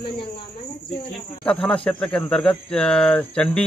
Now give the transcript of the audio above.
थाना क्षेत्र के अंतर्गत चंडी।